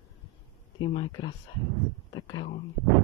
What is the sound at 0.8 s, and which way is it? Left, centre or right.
Speech, centre.